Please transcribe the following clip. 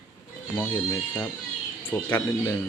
มองเห็นไหมครับ โฟกัสนิดนึง